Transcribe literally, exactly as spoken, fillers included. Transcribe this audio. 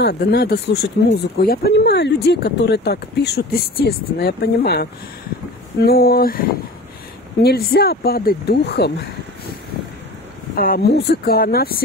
Надо, надо слушать музыку. Я понимаю людей, которые так пишут, естественно, я понимаю. Но нельзя падать духом. А музыка, она всегда.